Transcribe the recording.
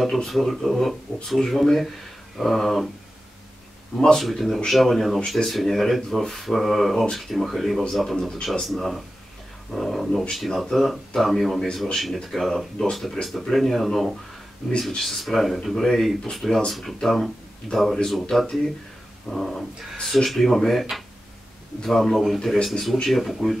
Обслужваме. Масовите нарушавания на обществения ред в ромските махали в западната част на общината. Там имаме извършени така доста престъпления, но мисля, че се справяме добре и постоянството там дава резултати. Също имаме два много интересни случая, по които